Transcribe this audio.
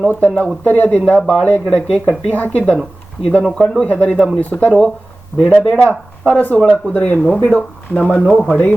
ತನ್ನ ಉತ್ತರ್ಯದಿಂದ ಬಾಳೆ ಗಿಡಕ್ಕೆ ಕಟ್ಟಿ ಹಾಕಿದ್ದನು. ಇದನ್ನು ಕಂಡು ಹೆದರಿದ ಮುನಿಸುತರು, ಬೇಡ ಬೇಡ, ಅರಸುಗಳ ಕುದುರೆಯನ್ನು ಬಿಡು, ನಮ್ಮನ್ನು ಹೊಡೆಯುವ.